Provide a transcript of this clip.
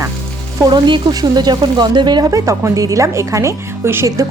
ফোড়ন দিয়ে খুব সুন্দর যখন গন্ধ বের হবে তখন দিয়ে দিলাম এখানে ওই সেদ্ধ।